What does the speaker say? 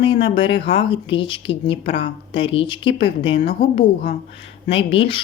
На берегах річки Дніпра та річки Південного Буга. Найбільш